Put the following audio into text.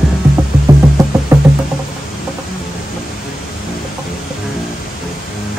(no speech)